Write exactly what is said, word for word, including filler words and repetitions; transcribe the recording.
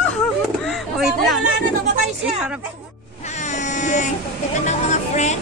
Wait lang. Wala na, namatay siya. Iharap. Hi! Ito na mga friends.